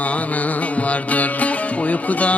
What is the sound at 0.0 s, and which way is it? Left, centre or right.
Music, left.